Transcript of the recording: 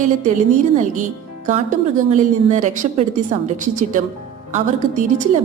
തെളിനീര് നൽകി കാട്ടുമൃഗങ്ങളിൽ നിന്ന് രക്ഷപ്പെടുത്തി സംരക്ഷിച്ചിട്ടും അവർക്ക് തിരിച്ചു.